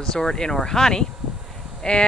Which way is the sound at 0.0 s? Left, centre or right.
Centre.